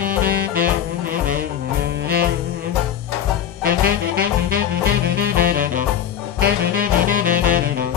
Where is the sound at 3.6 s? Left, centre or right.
Right.